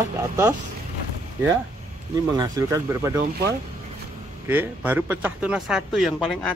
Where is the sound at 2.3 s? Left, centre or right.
Centre.